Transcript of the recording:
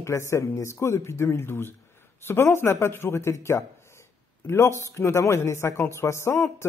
Classées à l'UNESCO depuis 2012. Cependant, ce n'a pas toujours été le cas. Lorsque, notamment les années 50-60,